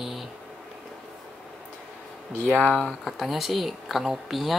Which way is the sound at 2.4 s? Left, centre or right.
Left.